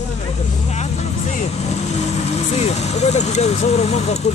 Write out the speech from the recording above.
سير سير اقعد لك في زاوية صور المنظر كله.